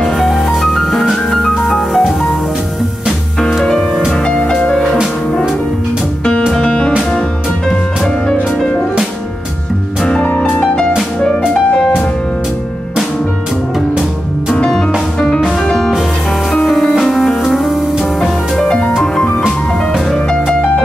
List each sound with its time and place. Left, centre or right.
0.0 s music: centre
3.6 s music: centre
6.5 s music: centre
11.2 s music: centre
15.1 s music: left
15.6 s music: centre
18.6 s music: centre